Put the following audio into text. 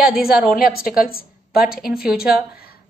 Yeah, these are only obstacles, but in future.